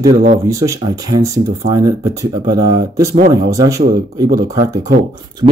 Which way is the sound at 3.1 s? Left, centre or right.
Right.